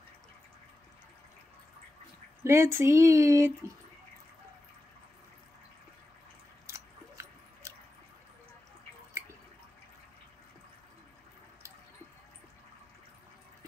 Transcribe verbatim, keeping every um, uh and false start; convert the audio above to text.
Let's eat!